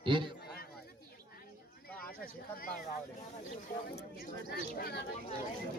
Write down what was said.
એ.